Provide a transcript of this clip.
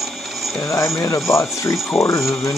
And I'm in about 3/4 of an